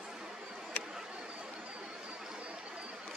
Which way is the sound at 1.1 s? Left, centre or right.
Right.